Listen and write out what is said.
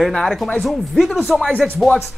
Na área com mais um vídeo do Sou Mais Xbox.